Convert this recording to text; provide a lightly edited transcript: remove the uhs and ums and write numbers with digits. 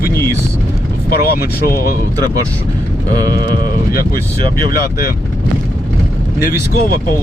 Вніс в парламент, що треба ж якось об'являти не військове.